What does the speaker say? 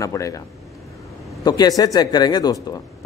पड़ेगा। तो कैसे चेक करेंगे दोस्तों?